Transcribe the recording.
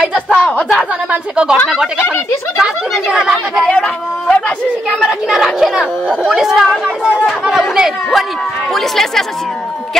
जस्ता हजारजना मान्छेको घटना घटेका छन्। 7 दिन लाग्दाखेरि एउटा सीसी क्यामेरा किन राखिएन? पुलिसले अगाडि सीसी क्यामेरा हुने हो नि, पुलिसले।